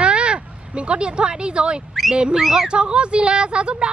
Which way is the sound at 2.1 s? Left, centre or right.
Right.